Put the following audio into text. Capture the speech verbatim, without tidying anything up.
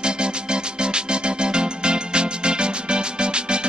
(no speech)